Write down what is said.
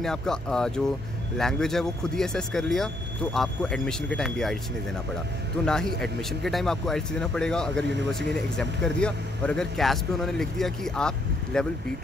ने आपका जो लैंग्वेज है वो खुद ही असेस कर लिया, तो आपको एडमिशन के टाइम भी आइल्ट्स नहीं देना पड़ा। तो ना ही एडमिशन के टाइम आपको आइल्ट्स देना पड़ेगा अगर यूनिवर्सिटी ने एग्जेम्प्ट कर दिया, और अगर कैस पे उन्होंने लिख दिया कि आप लेवल B2।